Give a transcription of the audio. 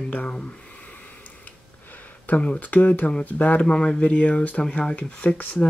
And tell me what's good, tell me what's bad about my videos, tell me how I can fix them.